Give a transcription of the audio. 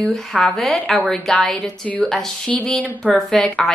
You have it, our guide to achieving perfect eye.